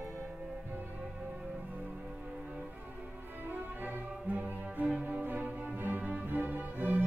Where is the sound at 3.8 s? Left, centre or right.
Right.